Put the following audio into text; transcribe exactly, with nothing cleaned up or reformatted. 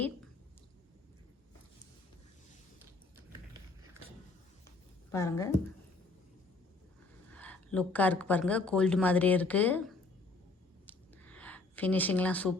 பாருங்கள், லுக்காக இருக்குது பாருங்கள். கோல்டு மாதிரியே இருக்குது. ஃபினிஷிங்லாம் சூப்பர்.